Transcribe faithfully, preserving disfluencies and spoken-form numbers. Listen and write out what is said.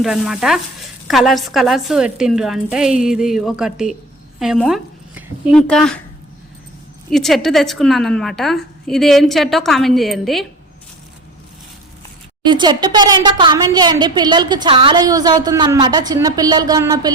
అనమాట. Colours colours పెట్టిండ్రు. అంటే ఇది ఒకటి ఏమో. ఇంకా ఈ చెట్టు తెచ్చుకున్నాను అనమాట. ఇది ఏం చెట్టో కామెంట్ చేయండి. ఈ చెట్టు పేరు ఏంటో కామెంట్ చేయండి. పిల్లలకి చాలా యూజ్ అవుతుంది అనమాట. చిన్న పిల్లలుగా ఉన్న పిల్లలు.